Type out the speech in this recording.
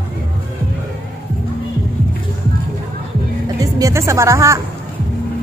Berarti bieu teh sabaraha?